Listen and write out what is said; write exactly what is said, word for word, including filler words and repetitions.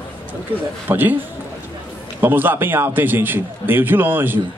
Quando quiser. Pode ir? Vamos lá, bem alto, hein, gente? Veio de longe.